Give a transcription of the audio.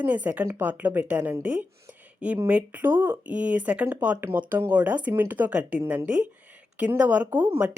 నేను సెకండ్ పార్ట్లో పెట్టానండి. ఈ మెట్లు ఈ సెకండ్ పార్ట్ మొత్తం కూడా సిమెంట్తో కట్టిందండి. కింద వరకు మట్టి.